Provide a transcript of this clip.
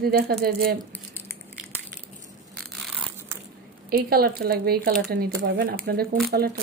দেখা যায় যে এই কালারটা লাগবে, এই কালারটা নিতে পারবেন। আপনাদের কোন কালারটা